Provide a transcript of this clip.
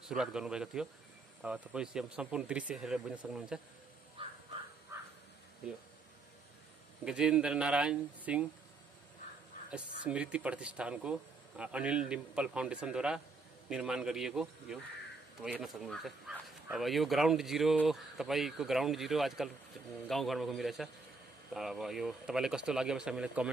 सुरुवात गर्नुभएको थियो। तपाईँ सम्पूर्ण दृश्य हेरेर बुझ्न सक्नुहुन्छ। यो गजेन्द्र नारायण सिंह स्मृति प्रतिष्ठानको अनिल डिम्पल फाउन्डेसनद्वारा निर्माण गरिएको यो तपाईँ हेर्न सक्नुहुन्छ। अब यो ग्राउन्ड जिरो, तपाईँको ग्राउन्ड जिरो आजकल गाउँघरमा घुमिरहेछ। अब यो तपाईँलाई कस्तो लाग्यो अवश्य हामीलाई कमेन्ट।